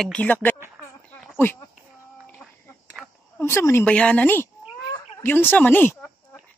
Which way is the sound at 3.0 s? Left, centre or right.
Centre.